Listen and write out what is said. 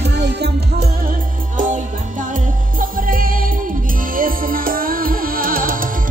ហើយចាំផលឲ្យបានដល់សុខរែងវាសនា។